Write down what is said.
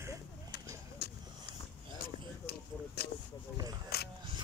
Evo, kretamo pored paličkoga jezera.